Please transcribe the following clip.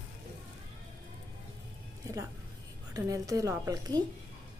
ఇలా బొటనవేలుతో లోపలికి.